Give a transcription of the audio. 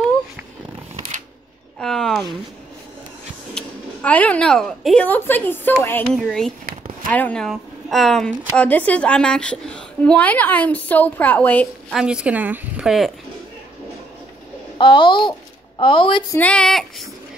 I don't know. He looks like he's so angry. I don't know. Oh, this is, I'm actually, one, I'm so proud. Wait, I'm just gonna put it. Oh, it's next.